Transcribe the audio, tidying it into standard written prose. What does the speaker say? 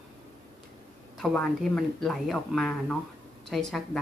ทวารที่มันไหลออกมาเนาะใช้ชักดา